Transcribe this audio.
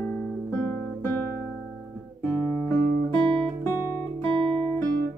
(no speech)